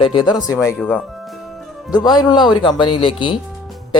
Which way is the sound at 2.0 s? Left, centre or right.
Centre.